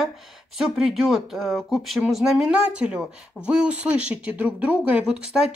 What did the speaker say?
Все придет к общему знаменателю, вы услышите друг друга. И вот, кстати,